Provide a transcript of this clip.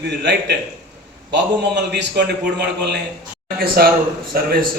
Right time. బాబు మమ్మల్ని తీసుకోండి పూడిమడకల్ని sir service.